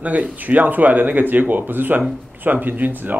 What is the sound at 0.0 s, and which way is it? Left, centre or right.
Speech, right.